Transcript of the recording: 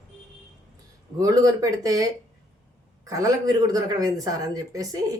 Gold కొనిపెడితే కళలకు విరుగుడు దొరకడం ఏంది సార్ అని చెప్పేసి.